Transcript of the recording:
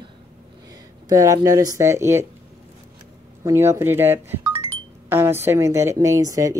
But I've noticed that it, when you open it up, I'm assuming that it means that